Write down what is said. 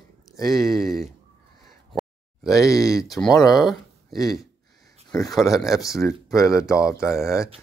Hey, tomorrow, hey, we've got an absolute pearler dive day, eh?